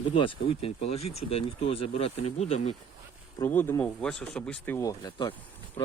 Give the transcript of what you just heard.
Будь ласка, витягніть, положіть сюди, ніхто його забирати не буде. Ми проводимо ваш особистий огляд. Так.